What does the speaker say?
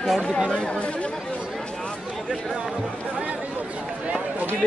दिखाना है।